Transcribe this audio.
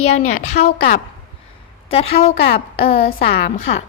ยวเนี่ยจะเท่ากับ3ค่ะ